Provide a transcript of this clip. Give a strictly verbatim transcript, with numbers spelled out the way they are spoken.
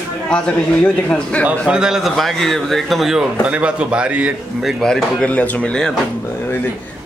आजको यो यो देख्न। पुनित दाइलाई त बाँकी एकदम यो धन्यवादको भारी एक एक भारी बोकेर ल्याएको छु मैले यहाँ। त्यो अहिले।